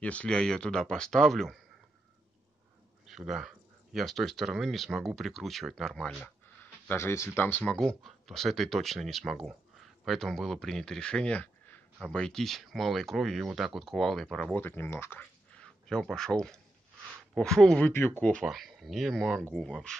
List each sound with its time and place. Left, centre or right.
0.0 s speech: left; by 1.6 s centre
3.1 s speech: centre
6.2 s a sound: left
7.0 s speech: left
8.0 s speech: centre
11.3 s a sound: left
12.1 s speech: centre
14.5 s speech: left
15.5 s speech: centre
17.7 s speech: left
18.4 s speech: centre